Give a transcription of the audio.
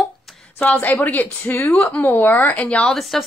So I was able to get two more, and y'all, this stuff's